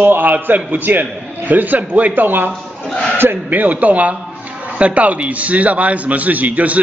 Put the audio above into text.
啊，正不见了，可是正不会动啊，正没有动啊。那到底实际上发生什么事情？就是。